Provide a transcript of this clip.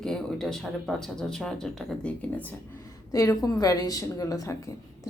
ওইটা ৫,৫০০ ৬,০০০ টাকা দিয়ে কিনেছে। তো এরকম ভ্যারিয়েশনগুলো থাকে। তো।